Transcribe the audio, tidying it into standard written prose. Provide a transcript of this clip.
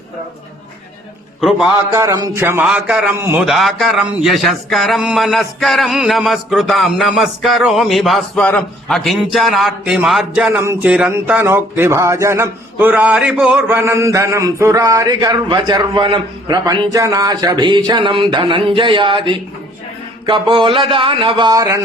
కృపాకరం క్షమాకరం ముదాకరం యశస్కరం మనస్కరం నమస్కృతాం నమస్కరోమి భాస్వరం అకించనార్తి మార్జనం చిరంతనోక్తి భాజనం పురారి పూర్వనందనం సురారి గర్వచర్వణం ప్రపంచనాశ భీషణం ధనంజయాది కపోలదానవారణ.